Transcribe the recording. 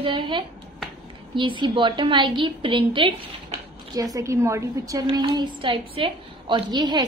गए हैं। ये इसकी बॉटम आएगी प्रिंटेड, जैसे कि मॉडल पिक्चर में है इस टाइप से। और ये है।